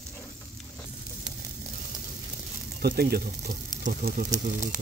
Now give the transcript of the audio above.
더 당겨, 더, 더, 더, 더, 더, 더, 더, 더.